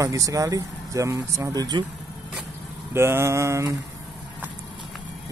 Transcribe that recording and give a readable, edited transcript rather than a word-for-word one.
Pagi sekali, jam 6.30, dan.